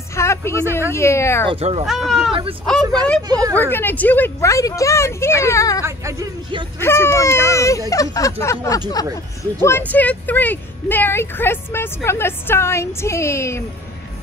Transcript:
Happy New Year. Oh, turn it off. Oh, all right. Well, we're going to do it right again here. I didn't hear 3, 2, 1, go. Yeah, 2, 3, 2, 2, 1, 2, 3. 3, 2, 1, 2, 3. Merry Christmas from the Stein team.